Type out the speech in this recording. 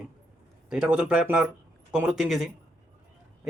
তো এটার ওজন প্রায় আপনার কম হলেও 3 কেজি।